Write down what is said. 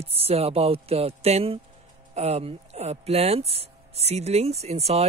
It's about 10 plants, seedlings inside.